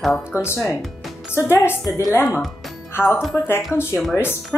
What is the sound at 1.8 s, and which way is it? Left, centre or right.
Speech, left.